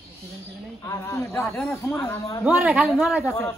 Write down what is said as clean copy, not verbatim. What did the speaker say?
নড়ে খালি নড়াইতাছে।